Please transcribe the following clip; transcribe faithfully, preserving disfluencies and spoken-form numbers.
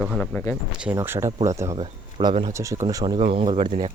তখন আপনাকে সেই নকশাটা পোড়াতে হবে। পোড়াবেন হচ্ছে সে কোনো শনি বা মঙ্গলবার দিন।